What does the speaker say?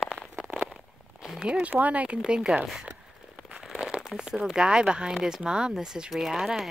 And here's one I can think of. This little guy behind his mom, this is Riata,